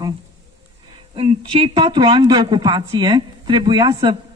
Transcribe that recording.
În cei 4 ani de ocupație trebuia să